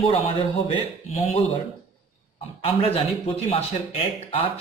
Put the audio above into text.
আমাদের হবে মঙ্গলবার। আমরা জানি প্রতি মাসের 1, 8,